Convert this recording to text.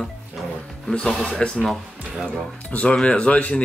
Ja, Mann. Wir müssen noch was essen noch. Ja, Bro. Soll ich in